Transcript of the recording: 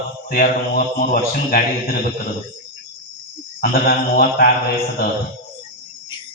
32, 33 ವರ್ಷದ ಗಾಡಿ ಇದ್ದಿರ್ಬೇಕ್ರಿ ಅದು. ಅಂದ್ರೆ ನಾನು 36 ವಯಸ್ಸದವ್ರು.